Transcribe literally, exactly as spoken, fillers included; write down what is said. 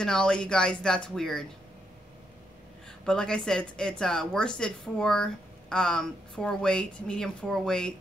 Denali, you guys, that's weird. But like I said, it's, it's uh, worsted four, um, four weight, medium four weight.